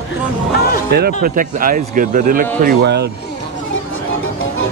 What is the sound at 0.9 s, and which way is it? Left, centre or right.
Speech, right.